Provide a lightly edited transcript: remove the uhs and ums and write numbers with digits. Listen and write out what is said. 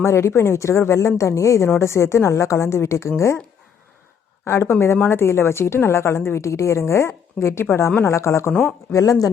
நம்ம ரெடி பண்ணி வச்சுருக்கிற வெல்லம் தண்ணியை இதனோட சேர்த்து நல்லா கலந்து விட்டுக்குங்க. அடுப்பை மிதமான தீயில வச்சுக்கிட்டு நல்லா கலந்து விட்டுக்கிட்டே இருங்க. கெட்டிப்படாமல் நல்லா கலக்கணும். வெல்லம் தண்ணி.